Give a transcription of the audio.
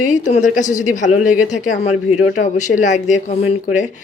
তোমাদের কাছে যদি ভালো লেগে থাকে আমার ভিডিওটা অবশ্যই লাইক দিয়ে কমেন্ট করে।